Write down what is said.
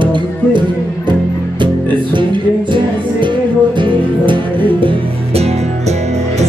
तस्वीरें जैसे हो दीवार।